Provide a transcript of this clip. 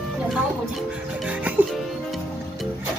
Jangan tahu.